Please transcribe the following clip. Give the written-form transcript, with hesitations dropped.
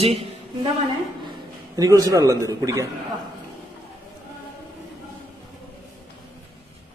എന്താ മോനെ? എനിക്ക് കുറച്ച് വെള്ളം തരും കുടിക്കാൻ.